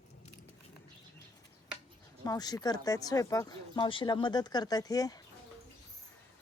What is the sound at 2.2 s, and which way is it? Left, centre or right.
Speech, centre.